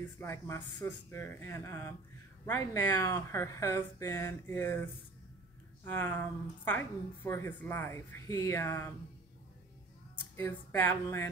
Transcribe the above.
She's like my sister, and right now her husband is fighting for his life. He is battling.